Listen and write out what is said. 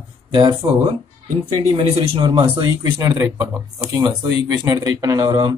Therefore infinity many solution வருமா? So equation எடுத்து right பண்ணோம், ஓகேங்களா? ஸோ ஈக்குவேஷன் எடுத்து ரைட் பண்ண என்ன வரும்?